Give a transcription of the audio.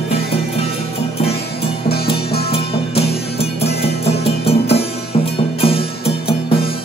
(no speech)